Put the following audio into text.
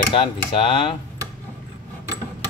Tekan bisa.